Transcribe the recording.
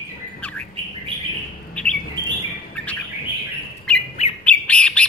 (no speech)